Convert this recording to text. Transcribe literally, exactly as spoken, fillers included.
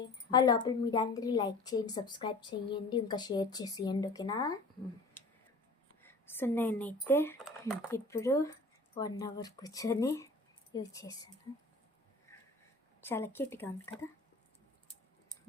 ఆ లోపల మీరు అందరూ లైక్ చేయండి, సబ్స్క్రైబ్ చేయండి, ఇంకా షేర్ చేసేయండి, ఓకేనా? సో నేనైతే ఇప్పుడు వన్ అవర్ కూర్చొని యూజ్ చేశాను. చాలా క్యూట్గా ఉంది కదా.